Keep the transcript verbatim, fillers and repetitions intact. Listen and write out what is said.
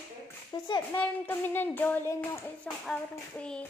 Kasi meron kami ng Jolly nung isang araw eh.